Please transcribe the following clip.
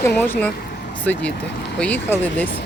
Можна сидіти. Поїхали десь.